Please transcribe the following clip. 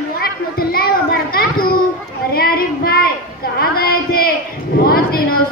वरहमतुल्लाहि वबरकातुहू। अरे आरिफ भाई, कहाँ गए थे? बहुत दिनों।